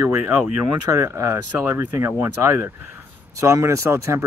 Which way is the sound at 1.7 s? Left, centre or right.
Right.